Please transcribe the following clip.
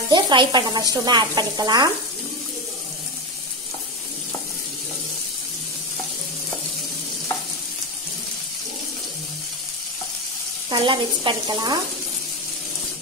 வந்து ஃப்ரை பண்ண மஷ்ரூமை ஆட் பண்ணிக்கலாம். நல்லா மிக்ஸ் பண்ணிக்கலாம்.